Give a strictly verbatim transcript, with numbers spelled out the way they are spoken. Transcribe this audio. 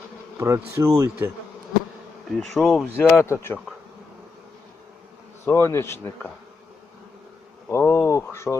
Працюйте. Пішов взяточок сонячника. Ох, що.